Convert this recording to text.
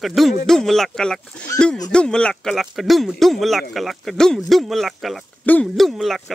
डुम डुम luck luck, डुम डुम luck luck, डुम डुम luck luck, डुम डुम luck luck, डुम डुम luck.